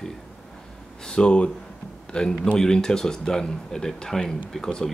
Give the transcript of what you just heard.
So, and no urine test was done at that time because of